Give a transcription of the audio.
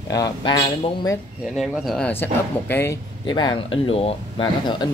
3 đến 4 mét thì anh em có thể là set up một cái bàn in lụa mà có thể in.